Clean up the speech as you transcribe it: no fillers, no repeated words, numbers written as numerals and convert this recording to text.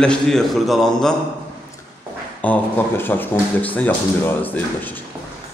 Yerləşdiyi yer Xırdalanda Avpark yaşayış kompleksinə yaxın bir ərazidə yerləşir.